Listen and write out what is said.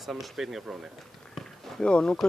Sa më shpejt nga fronti. Jo, nuk.